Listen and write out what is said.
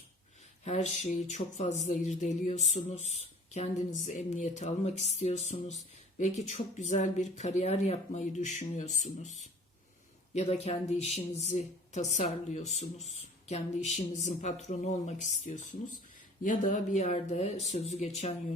Her şeyi çok fazla irdeliyorsunuz. Kendinizi emniyete almak istiyorsunuz. Belki çok güzel bir kariyer yapmayı düşünüyorsunuz. Ya da kendi işinizi tasarlıyorsunuz. Kendi işinizin patronu olmak istiyorsunuz. Ya da bir yerde sözü geçen